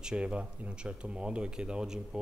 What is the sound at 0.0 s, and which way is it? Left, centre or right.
Speech, right.